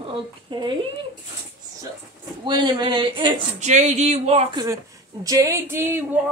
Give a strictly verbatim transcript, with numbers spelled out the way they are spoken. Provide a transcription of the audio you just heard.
Okay. So, wait a minute, it's J D Walker. J D Walker.